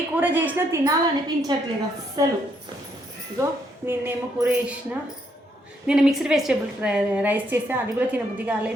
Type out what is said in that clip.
కూర చేసినా తినాలనిపించట్లేదు అస్సలు. ఇగో నిన్నేమో కూర చేసిన, నిన్న mixed vegetable rice చేస్తే అది కూడా తినబుద్ధి కాలేదు.